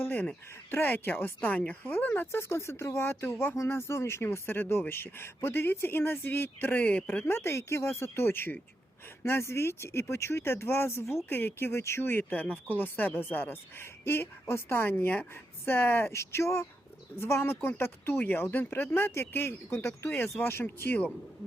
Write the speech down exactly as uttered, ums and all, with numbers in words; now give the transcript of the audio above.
Хвилини. Третя, остання хвилина — це сконцентрувати увагу на зовнішньому середовищі. Подивіться і назвіть три предмети, які вас оточують. Назвіть і почуйте два звуки, які ви чуєте навколо себе зараз. І останнє — це що з вами контактує, один предмет, який контактує з вашим тілом.